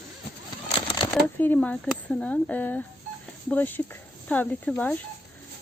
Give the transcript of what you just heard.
Fairy markasının bulaşık tableti var.